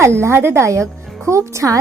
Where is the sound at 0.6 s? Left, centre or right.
Right.